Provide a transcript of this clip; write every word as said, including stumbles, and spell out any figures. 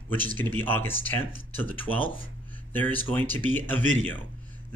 Which is gonna be August tenth to the twelfth, there is going to be a video.